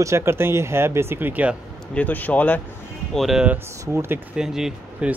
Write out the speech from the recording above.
तो चेक करते हैं ये है बेसिकली क्या। ये तो शॉल है और सूट देखते हैं जी, फिर।